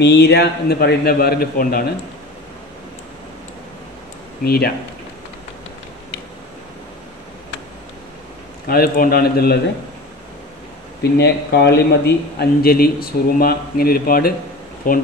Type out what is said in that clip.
മീര എന്ന് പറയുന്ന വേറൊരു ഫോണ്ടാണ് മീര. ആ ഒരു ഫോണ്ടാണ് ഇതുള്ളത്. പിന്നെ കാളിമതി, അഞ്ജലി, സുറുമ, ഇങ്ങനെ ഒരുപാട് ഫോണ്ട്.